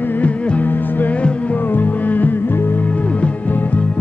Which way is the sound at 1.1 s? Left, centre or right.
Left.